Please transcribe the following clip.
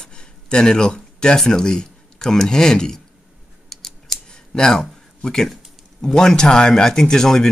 then it'll definitely come in handy. Now, we can, one time, I think there's only been